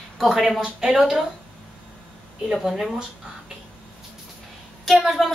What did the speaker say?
Cogeremos el otro y lo pondremos aquí. ¿Qué más vamos